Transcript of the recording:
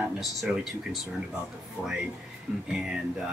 Not necessarily too concerned about the fight. And